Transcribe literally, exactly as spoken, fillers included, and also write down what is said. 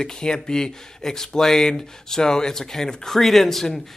It can't be explained, so it's a kind of credence in,